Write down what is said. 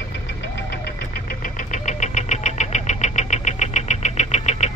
(no speech)